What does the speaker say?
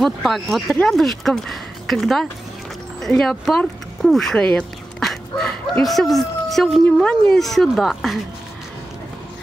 Вот так вот рядышком, когда леопард кушает. И все внимание сюда.